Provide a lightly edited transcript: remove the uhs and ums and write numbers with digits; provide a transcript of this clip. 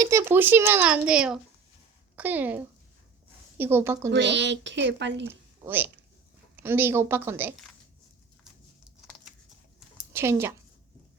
때 보시면 안 돼요. 큰일 나요. 이거 오빠 건데요? 왜 이렇게 빨리. 왜? 근데 이거 오빠 건데. 젠장.